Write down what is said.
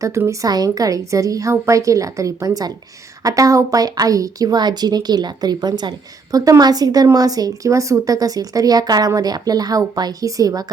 तर तुम्ही सायंकाळी जरी हा उपाय केला तरी पण चालेल. आता हा उपाय आई किंवा आजीने केला तरी पण चालेल. फक्त मासिक धर्म असेल किंवा सूतक असेल तर या काळामध्ये आपल्याला हा उपाय, ही सेवा.